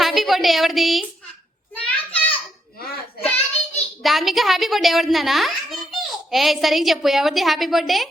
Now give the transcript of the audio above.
Happy birthday ఎవరిది? ధార్మిక, happy birthday ఎవరిది నానా? ఏ సరిగ్గా చెప్పు, ఎవరిది హ్యాపీ బర్త్డే?